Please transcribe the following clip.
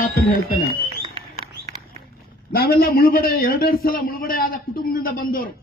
ಮಾತನ್ನು ಹೇಳ್ತೇನೆ. ನಾವೆಲ್ಲ ಮುಳುಗಡೆ, ಎರಡೆರಡು ಸಲ ಮುಳುಗಡೆ ಆದ ಕುಟುಂಬದಿಂದ ಬಂದವರು.